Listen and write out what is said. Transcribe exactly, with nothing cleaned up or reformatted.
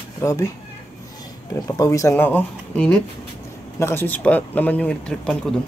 Grabe. Pinagpapawisan na ako. Init. Nakaswitch pa naman yung electric fan ko dun.